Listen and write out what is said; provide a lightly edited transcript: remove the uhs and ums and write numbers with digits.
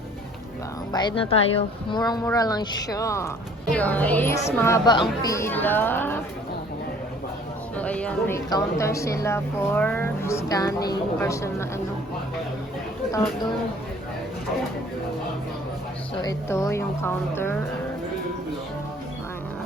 Diba? Bayad na tayo. Murang-mura lang siya. Guys, mahaba ang pila. So, ayan, may counter sila for scanning personal, ano, tawag doon. So, ito yung counter. Ayan.